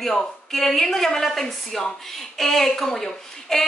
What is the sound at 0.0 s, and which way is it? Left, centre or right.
A woman's voice, centre.